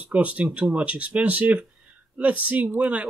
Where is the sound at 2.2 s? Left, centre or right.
Centre.